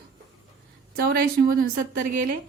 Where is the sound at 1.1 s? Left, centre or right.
Right.